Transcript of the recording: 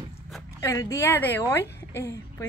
El día de hoy, pues.